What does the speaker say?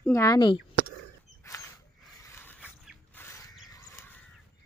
ഞാനേ.